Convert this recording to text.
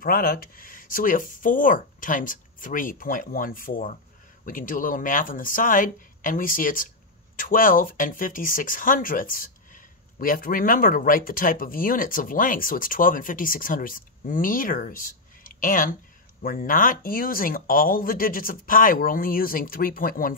Product. So we have 4 times 3.14. We can do a little math on the side, and we see it's 12 and 56 hundredths. We have to remember to write the type of units of length, so it's 12 and 56 hundredths meters. And we're not using all the digits of pi. We're only using 3.14.